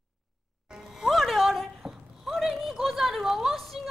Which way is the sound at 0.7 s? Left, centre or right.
Centre.